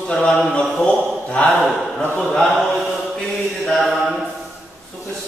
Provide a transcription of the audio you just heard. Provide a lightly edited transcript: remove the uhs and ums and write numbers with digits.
કરવાનું? નફો ધારવો. નફો ધારવો હોય તો કેવી રીતે ધારવાનું? તો કે